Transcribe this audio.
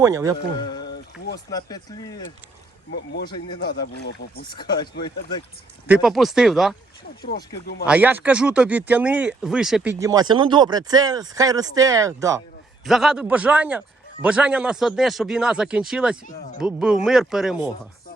Поняв, я поняв. Хвост на петлі, може, й не треба було попускати, бо я так Ти попустив, да? Ну, трошки думав. А я ж кажу тобі, тяни, вище піднімайся. Ну добре, це хай росте, да. Загадуй бажання. Бажання у нас одне, щоб війна закінчилась, був мир, перемога.